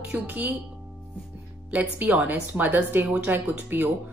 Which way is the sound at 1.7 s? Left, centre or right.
Right.